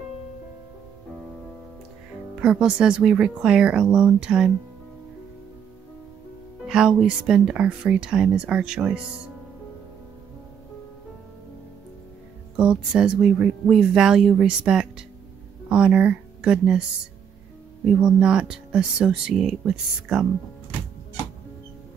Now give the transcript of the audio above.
Purple says we require alone time. How we spend our free time is our choice. Gold says we value respect, honor, goodness. We will not associate with scum.